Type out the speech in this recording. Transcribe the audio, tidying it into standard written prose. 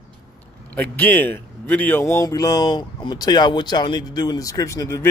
Again, video won't be long. I'm gonna tell y'all what y'all need to do in the description of the video.